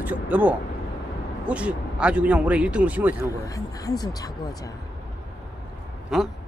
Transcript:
여보, 고추 아주 그냥 올해 1등으로 심어야 되는 거야. 한숨 자고 하자. 어?